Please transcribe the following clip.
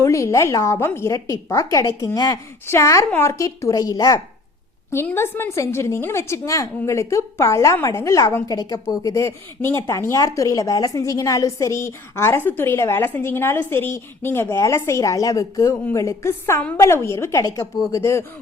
தொழில லாபம் இரட்டிப்பா கிடைக்குங்க. ஷேர் மார்க்கெட் துறையில இன்வெஸ்ட்மெண்ட் செஞ்சிருந்தீங்கன்னு வச்சுக்கோங்க, உங்களுக்கு பல மடங்கு லாபம் கிடைக்க போகுது. நீங்க தனியார் துறையில வேலை செஞ்சீங்கனாலும் சரி, அரசு துறையில வேலை செஞ்சீங்கனாலும் சரி, நீங்க வேலை செய்யற அளவுக்கு உங்களுக்கு சம்பள உயர்வு கிடைக்க போகுது.